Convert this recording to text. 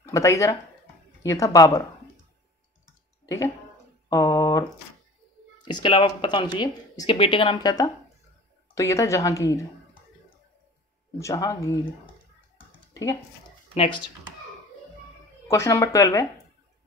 बताइए जरा। ये था बाबर, ठीक है। और इसके अलावा आपको पता होना चाहिए इसके बेटे का नाम क्या था, तो ये था जहांगीर, जहांगीर, ठीक है। Next question number 12 है।